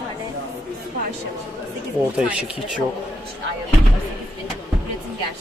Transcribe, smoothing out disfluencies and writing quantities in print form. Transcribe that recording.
Tane sipariş yapıldı. 8.000 Orta eşik hiç yok. Için ayrıldı. 8.000 üretim.